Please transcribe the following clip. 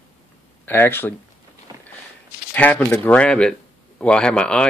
I actually happened to grab it while I had my eye